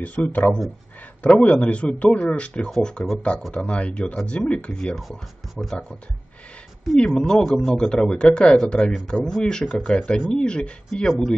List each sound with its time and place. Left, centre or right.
0.0 s a man's voice: left
5.6 s speech: centre
7.2 s speech: centre